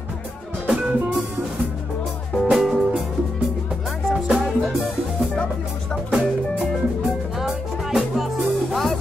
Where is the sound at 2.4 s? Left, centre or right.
Centre.